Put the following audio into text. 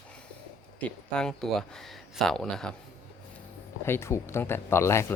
ติดตั้งตัวเสานะครับ ให้ถูกตั้งแต่ตอนแรกเลย